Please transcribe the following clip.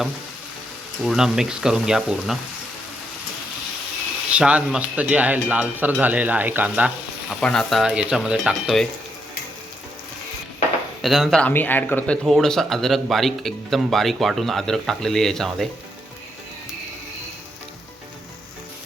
पूर्ण मिक्स करून घ्या पूर्ण. छान मस्त जे आहे लालसर झालेला आहे कांदा आपण आता याच्यामध्ये टाकतोय. त्याच्यानंतर आम्ही ॲड करतोय थोडंसं अद्रक, बारीक एकदम बारीक वाटून अद्रक टाकलेली आहे याच्यामध्ये.